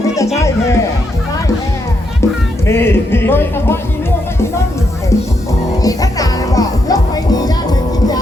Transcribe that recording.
มีแต่ใช่แท้ ใช่แท้ นี่นี่ โดยเฉพาะอีโน่กับอีนนท์ อีขนาดเลยบอก ลงไปดีย่างเลยกินยา